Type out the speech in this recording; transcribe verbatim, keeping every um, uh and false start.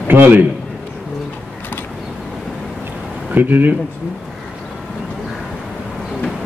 Trolley. Continue.